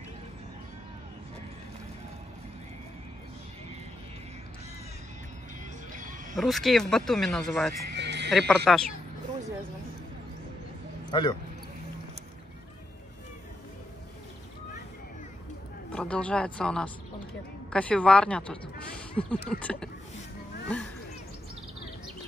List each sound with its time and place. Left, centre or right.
6.3 s speech: centre
7.8 s music: right
8.3 s speech: centre
11.1 s speech: centre
15.9 s speech: centre